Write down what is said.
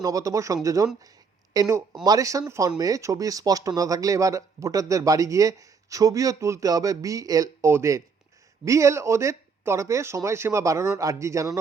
নবতম সংযোজন এনুমারেশন ফর্মে ছবি স্পষ্ট না থাকলে এবার ভোটারদের বাড়ি গিয়ে ছবিও তুলতে হবে বিএলওদের। বিএলওদের তরফে সময়সীমা বাড়ানোর আর্জি জানানো।